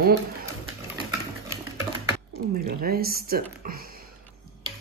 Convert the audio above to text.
On met le reste.